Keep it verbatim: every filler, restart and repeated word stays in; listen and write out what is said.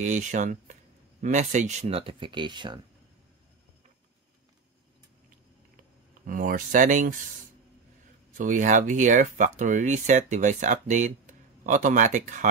Message notification. More settings. So we have here factory reset, device update, automatic